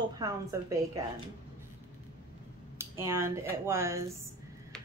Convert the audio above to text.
Pounds of bacon. And it was